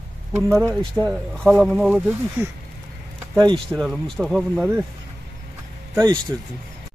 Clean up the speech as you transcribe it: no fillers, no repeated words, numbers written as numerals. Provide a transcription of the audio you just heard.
Bunlara işte halamın oğlu dedi ki değiştirelim Mustafa, bunları değiştirdim.